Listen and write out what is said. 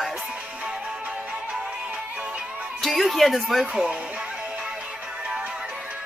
Do you hear this vocal?